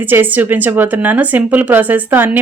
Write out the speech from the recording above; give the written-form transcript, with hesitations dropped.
చేసి చూపించబోతున్నాను. సింపుల్ ప్రాసెస్తో అన్ని.